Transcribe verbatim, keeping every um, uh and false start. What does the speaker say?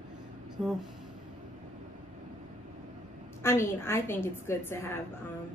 So, I mean, I think it's good to have um,